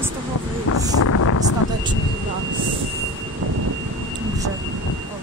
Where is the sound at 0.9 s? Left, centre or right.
Left.